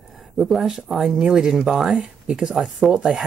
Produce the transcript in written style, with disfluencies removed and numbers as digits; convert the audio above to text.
Whiplash, I nearly didn't buy because I thought they